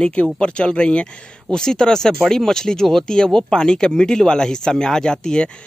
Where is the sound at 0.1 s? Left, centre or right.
Left.